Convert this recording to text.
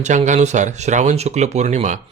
पंचांगानुसार श्रावण शुक्ल पौर्णिमा.